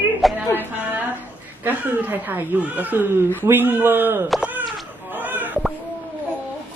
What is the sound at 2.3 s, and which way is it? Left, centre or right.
Speech, right.